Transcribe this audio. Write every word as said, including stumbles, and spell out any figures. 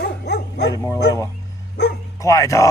Made it more level. Quiet dog.